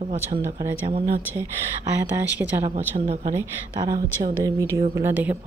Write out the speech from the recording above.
পছন্দ করে। যেমন হচ্ছে আয়াত আয়াসকে যারা পছন্দ করে তারা হচ্ছে ওদের ভিডিওগুলো দেখে।